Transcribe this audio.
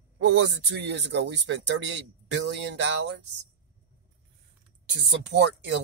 What was it 2 years ago? We spent $38 billion to support